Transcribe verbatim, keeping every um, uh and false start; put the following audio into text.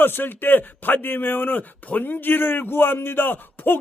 때 바디매오는 본질을 구합니다.